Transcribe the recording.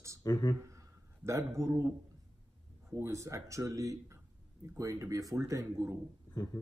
That guru who is actually going to be a full-time guru.